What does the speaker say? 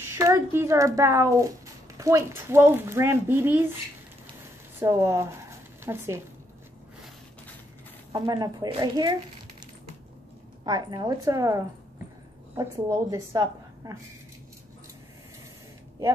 Sure these are about 0.12 gram BBs. So, let's see. I'm gonna put it right here. All right, now let's load this up. Yep.